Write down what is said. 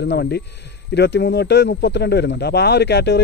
വരുന്ന വണ്ടി 23 തൊട്ട് 32 വരുന്നുണ്ട്. അപ്പോൾ ആ ഒരു കാറ്റഗറി.